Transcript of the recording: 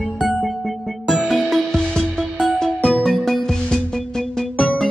(no speech)